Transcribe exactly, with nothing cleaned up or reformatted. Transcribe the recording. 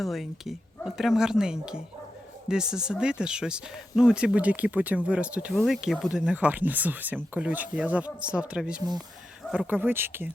Маленький, от прям гарненький. Десь засадити щось. Ну, ці будь-які потім виростуть великі і буде негарно зовсім колючки. Я зав- завтра візьму рукавички.